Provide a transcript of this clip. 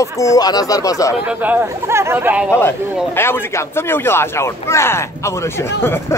A nazdar bazar. Hele, a já mu říkám, co mě uděláš? A on, ne, a on odešel.